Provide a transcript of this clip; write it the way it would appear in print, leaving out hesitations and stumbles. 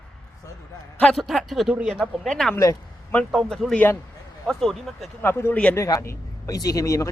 Search ดูได้ฮะ ถ้าเกิดทุเรียนนะผมแนะนำเลย มันตรงกับทุเรียน เพราะสูตรนี้มันเกิดขึ้นมาเพื่อทุเรียนด้วยครับนี้เพราะอินทรีย์เคมีมันก็